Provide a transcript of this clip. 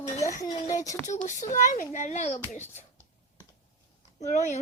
했는데 저쪽으로 슬라임이 날아가 버렸어. 물론.